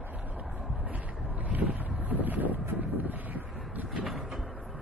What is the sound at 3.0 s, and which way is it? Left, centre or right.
Wind noise, right.